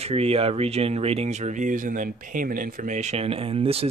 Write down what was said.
Region, ratings, reviews, and then payment information. And this is